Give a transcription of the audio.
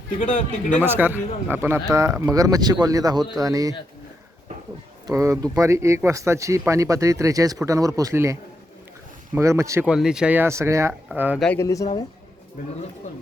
नमस्कार, आपण आता मगरमच्छ कॉलनीत आहोत आणि दुपारी 1 वाजताची पाणी पातळी 43 फुटांवर पोचलेली आहे. मगरमच्छ कॉलनीच्या या सगळ्या गाय गल्लीचं नाव आहे.